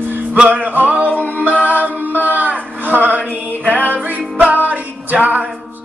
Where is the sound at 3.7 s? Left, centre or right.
Right.